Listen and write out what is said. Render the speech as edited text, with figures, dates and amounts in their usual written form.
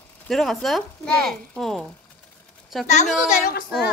내려갔어요? 네. 자, 나무도 내려갔어요.